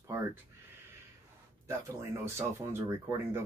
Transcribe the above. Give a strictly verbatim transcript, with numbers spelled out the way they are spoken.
Part. Definitely no cell phones or recording.